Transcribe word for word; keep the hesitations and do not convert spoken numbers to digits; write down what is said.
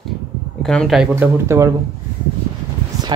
এখানে আমি ট্রাইপডটা ভরতে পারবো।